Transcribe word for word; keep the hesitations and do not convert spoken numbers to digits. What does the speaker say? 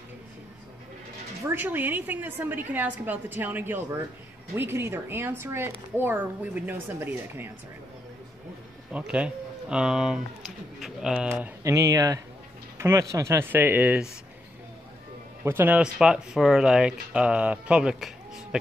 Virtually anything that somebody could ask about the town of Gilbert, we could either answer it or we would know somebody that can answer it. Okay. Um, uh, any, uh, pretty much what I'm trying to say is, what's another spot for like uh public, like?